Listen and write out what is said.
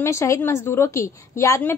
में शहीद मजदूरों की याद में।